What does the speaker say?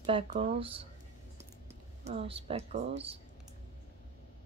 Speckles, little speckles.